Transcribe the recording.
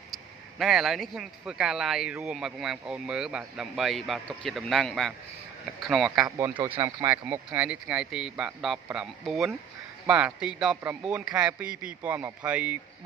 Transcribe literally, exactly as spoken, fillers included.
ហ្នឹងហើយឥឡូវនេះខ្ញុំធ្វើការ live រួមឲ្យពុកម៉ែបងប្អូនមើលបាទដើម្បីបាទទុកជាដំណឹងបាទក្នុងឱកាសបុណ្យចូលឆ្នាំខ្មែរខាងមុខថ្ងៃនេះថ្ងៃទីបាទដប់ប្រាំបួនបាទទីដប់ប្រាំបួនខែពីរ ពីរពាន់ម្ភៃ។